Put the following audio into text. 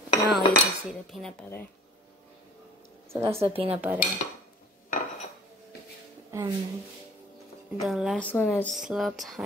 Now you can see the peanut butter. So that's the peanut butter. And the last one is Sloth.